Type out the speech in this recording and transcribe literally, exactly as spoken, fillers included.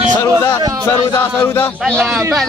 Saluta, saluta, saluta. Bella, bella.